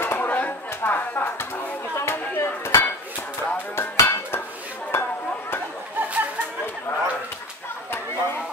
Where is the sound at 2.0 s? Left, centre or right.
Left.